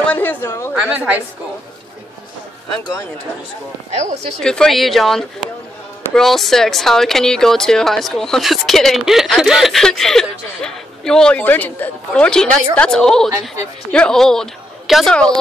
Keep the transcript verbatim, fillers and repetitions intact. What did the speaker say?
One who's normal. I'm in high school. I'm going into high school. Good for you, John. We're all six. How can you go to high school? I'm just kidding. I'm not six, I'm thirteen. You're, you're thirteen. fourteen. That's that's old. I'm fifteen. You're old. You guys are old.